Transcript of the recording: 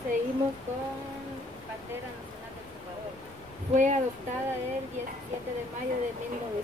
Seguimos con Bandera Nacional de El Salvador. Fue adoptada el 17 de mayo de